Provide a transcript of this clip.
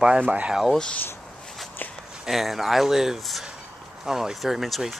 By my house, and I live, I don't know, like 30 minutes away.